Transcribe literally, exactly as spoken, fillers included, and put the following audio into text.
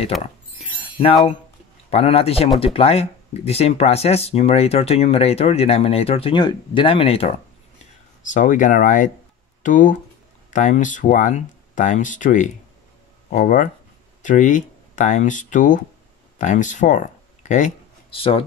Now, paano natin siya multiply? The same process, numerator to numerator, denominator to new denominator. So, we're gonna write two times one times three over three times two times four. Okay? So,